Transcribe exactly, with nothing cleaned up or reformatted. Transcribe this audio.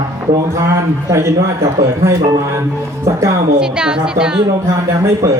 โรงทานได้ยินว่าจะเปิดให้ประมาณสักเก้าโมงนะครับ ตอนนี้โรงทานยังไม่เปิด